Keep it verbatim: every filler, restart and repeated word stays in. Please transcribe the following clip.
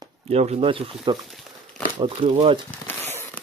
Я вже начав щось так открывать.